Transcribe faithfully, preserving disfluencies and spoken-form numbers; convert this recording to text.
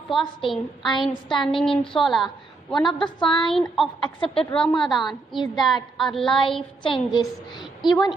Fasting and standing in Salah. One of the signs of accepted Ramadan is that our life changes. Even.